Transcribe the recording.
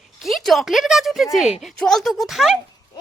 কি চকলেট গাছ উঠেছে? চল তো, কোথায়?